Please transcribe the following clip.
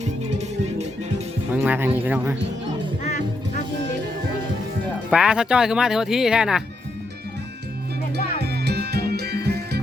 มึงมาทางนี้พี่น้องนะ ปลาซะจ้อยคือมาถึงที่แท้นะ